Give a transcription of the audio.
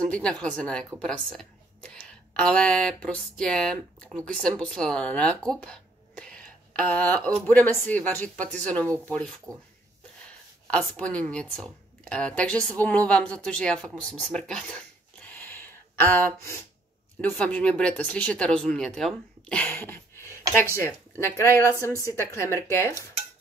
Jsem teď nachlazená jako prase. Ale prostě kluky jsem poslala na nákup a budeme si vařit patizonovou polívku. Aspoň něco. Takže se omlouvám za to, že já fakt musím smrkat. A doufám, že mě budete slyšet a rozumět, jo? Takže nakrájela jsem si takhle mrkev.